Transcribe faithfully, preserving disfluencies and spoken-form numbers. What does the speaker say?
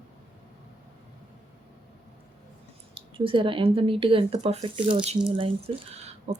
చూసారా ఎంత నీట్గా ఎంత పర్ఫెక్ట్గా వచ్చినాయో లైన్స్.